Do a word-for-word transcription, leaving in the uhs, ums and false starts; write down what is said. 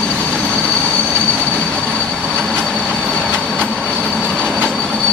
(no speech)